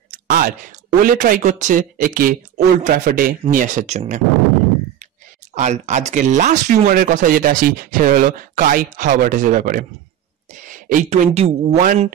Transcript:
আর ওলে ট্রাই করছে একে ওল্ড ট্রাফোর্ডে নিয়ে আসার জন্য। আর আজকে লাস্ট রিউমারের কথা যেটা আসি সেটা হলো কাই হাভার্টজের ব্যাপারে। এই 21